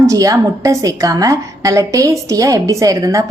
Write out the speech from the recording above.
ஸ்பாஞ்சியாக முட்டை சேர்க்காம நல்லா டேஸ்டியாக எப்படி செய்யறதுன்னு தான்.